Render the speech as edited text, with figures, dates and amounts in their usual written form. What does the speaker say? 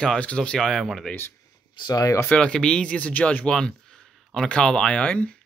Car is because obviously I own one of these. So I feel like it'd be easier to judge one on a car that I own.